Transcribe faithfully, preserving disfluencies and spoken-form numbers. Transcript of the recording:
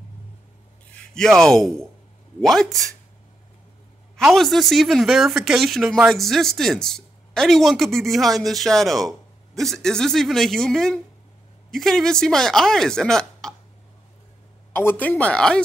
Yo, what? How is this even verification of my existence? Anyone could be behind this shadow. This is this even a human? You can't even see my eyes, and I, I would think my eyes.